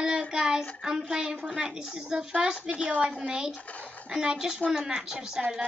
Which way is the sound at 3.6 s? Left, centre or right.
Left.